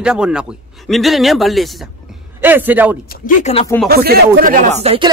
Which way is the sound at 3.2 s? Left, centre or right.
Left.